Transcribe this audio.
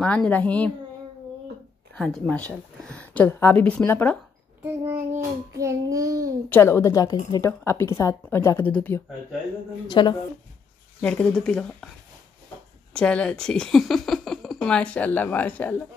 रहीम। हाँ जी, माशाल्लाह। चलो, आप भी बिस्मिल्लाह पढ़ो। चलो, उधर जाके लेटो आप ही के साथ और जाके दूध पियो। चलो, लेट के दूध पी लो। चलो, अच्छी, माशाल्लाह माशाल्लाह।